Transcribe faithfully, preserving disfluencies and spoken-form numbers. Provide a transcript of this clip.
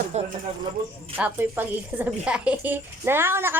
Kapoy pag sa biyahe. Nangaon na.